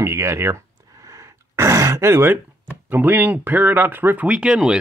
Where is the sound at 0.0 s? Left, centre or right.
Right.